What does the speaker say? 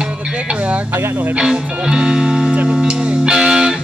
The bigger axe. I got no headphones. That's the whole thing. That's everything.